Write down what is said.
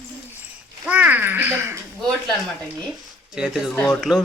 వీళ్ళ గోట్లు అనమాట ఇవి. చేతికి గోట్లు.